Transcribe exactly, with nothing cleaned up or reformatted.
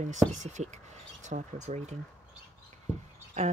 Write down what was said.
A specific type of reading.